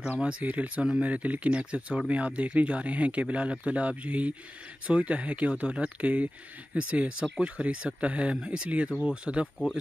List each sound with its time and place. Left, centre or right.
0.4 s speech: right